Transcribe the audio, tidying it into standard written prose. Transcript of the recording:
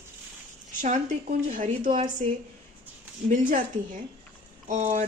शांति कुंज हरिद्वार से मिल जाती हैं। और।